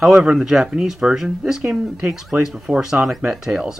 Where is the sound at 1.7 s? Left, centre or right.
Right.